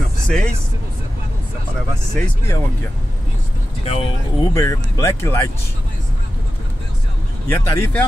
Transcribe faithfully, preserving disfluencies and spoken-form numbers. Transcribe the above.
Não, seis. Dá pra levar seis peão aqui, ó. É o Uber Black Light. E a tarifa é a